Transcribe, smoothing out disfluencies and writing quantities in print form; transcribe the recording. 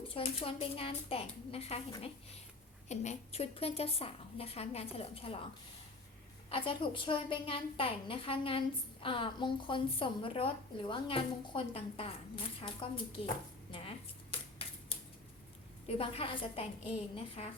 เชิญชวนไปงานแต่งนะคะ เห็นไหม เห็นไหมชุดเพื่อนเจ้าสาวนะคะ งานเฉลิมฉลอง อาจจะถูกเชิญไปงานแต่งนะคะ งาน มงคลสมรสหรือว่างานมงคลต่างๆนะคะ ก็มีเกณฑ์นะ หรือบางท่านอาจจะแต่งเองนะคะ